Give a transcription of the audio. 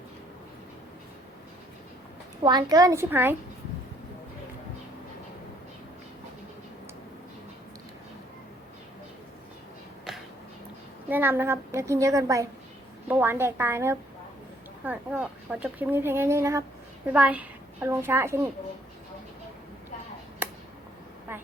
หวานเกินชิบหาย แนะนำนะครับ อย่ากินเยอะเกินไปเบาหวานแดกตายนะครับ ก็ขอจบคลิปนี้เพียงแค่นี้นะครับ บ๊ายบายเอาลงช้าเช่นนี้